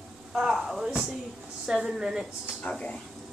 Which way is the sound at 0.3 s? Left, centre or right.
Centre.